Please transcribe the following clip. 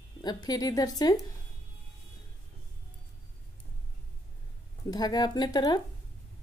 अब फिर इधर से धागा अपने तरफ।